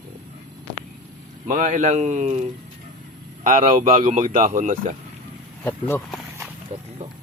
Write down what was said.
Mga ilang araw bago magdahon na siya? Tatlo. Tatlo.